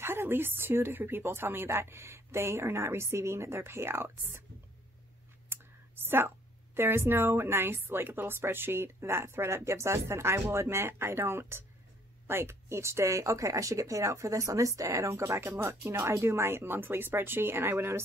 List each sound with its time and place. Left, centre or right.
0.0 s speech: right
5.5 s speech: right